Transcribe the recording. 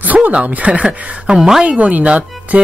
そうなんみたいな。迷子になって、